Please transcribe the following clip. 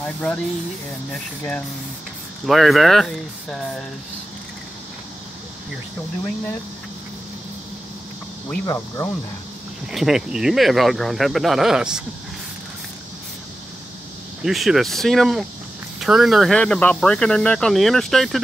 My buddy in Michigan, Larry Bear, says, you're still doing that? We've outgrown that. You may have outgrown that, but not us. You should have seen them turning their head and about breaking their neck on the interstate today.